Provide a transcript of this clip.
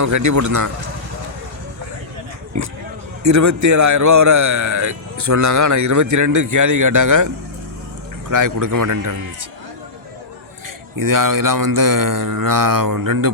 கட்டி போட்டிருந்தாங்க. 27,000 ரூபா வரை சொன்னாங்க. ஆனால் 22 கேள்வி கேட்டாங்க. கிடாய் கொடுக்க மாட்டேன்ட்டு இருந்துச்சு. இதெல்லாம் வந்து நான் ரெண்டு.